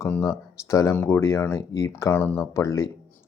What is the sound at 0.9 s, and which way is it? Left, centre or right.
Speech, left.